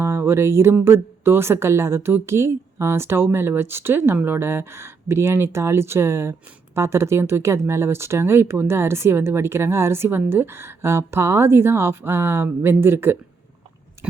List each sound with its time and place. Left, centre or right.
0.0 s music: right
0.9 s speech: right
14.0 s biting: right